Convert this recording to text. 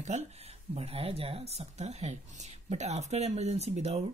बढ़ाया जा सकता है। But after emergency without.